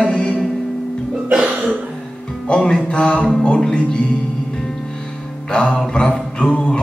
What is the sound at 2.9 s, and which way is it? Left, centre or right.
A man's voice, left.